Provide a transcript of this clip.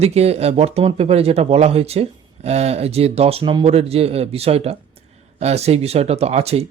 এদিকে বর্তমান পেপারে যেটা বলা হয়েছে যে 10 নম্বরের যে বিষয়টা, সেই বিষয়টা তো আছেই।